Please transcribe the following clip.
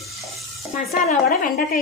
மசாலாவோட வெண்டைக்காய்.